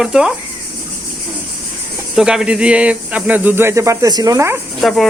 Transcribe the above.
তো গাভীটি দিয়ে আপনার দুধ দোয়াইতে পারতেছিল না। তারপর।